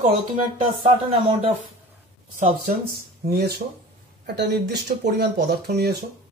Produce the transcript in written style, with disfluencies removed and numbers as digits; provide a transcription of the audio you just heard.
করো তুমি একটা certain amount of substance নিয়েছো, একটা নির্দিষ্ট পরিমাণ পদার্থ নিয়েছো।